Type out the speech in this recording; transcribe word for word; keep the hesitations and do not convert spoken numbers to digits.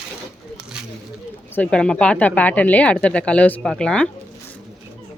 So இப்போ நம்ம பார்த்த பேட்டர்ன்லேயே அடுத்தடுத்த கலர்ஸ் பார்க்கலாம்.